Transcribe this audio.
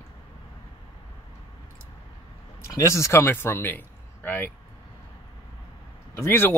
This is coming from me, right? The reason